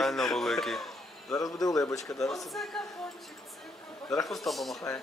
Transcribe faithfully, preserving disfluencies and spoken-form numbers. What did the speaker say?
Реально великий. Зараз буде улибочка, зараз. Оце кабанчик, це кабанчик. Зараз хвостом помахає.